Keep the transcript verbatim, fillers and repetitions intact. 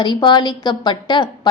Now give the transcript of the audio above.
பரிபாலிக்கப்பட்ட.